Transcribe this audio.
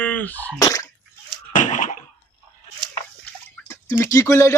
তুমি কি কইলা এটা?